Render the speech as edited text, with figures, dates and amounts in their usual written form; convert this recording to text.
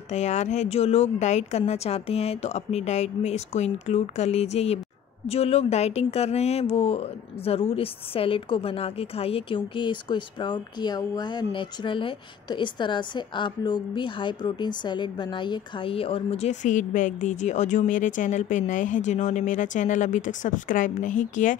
तैयार है। जो लोग डाइट करना चाहते हैं तो अपनी डाइट में इसको इंक्लूड कर लीजिए। ये जो लोग डाइटिंग कर रहे हैं वो ज़रूर इस सैलेड को बना के खाइए, क्योंकि इसको स्प्राउट किया हुआ है, नेचुरल है। तो इस तरह से आप लोग भी high protein salad बनाइए, खाइए और मुझे फीडबैक दीजिए। और जो मेरे चैनल पे नए हैं, जिन्होंने मेरा चैनल अभी तक सब्सक्राइब नहीं किया है,